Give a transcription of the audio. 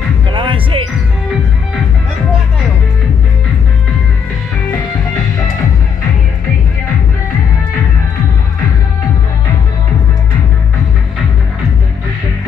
Kalamansi. Nagkuha tayo.